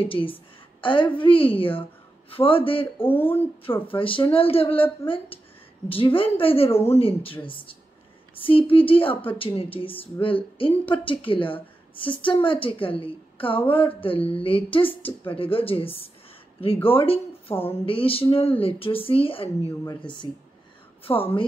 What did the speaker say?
Every year for their own professional development driven by their own interest. CPD opportunities will, in particular, systematically cover the latest pedagogies regarding foundational literacy and numeracy, formation.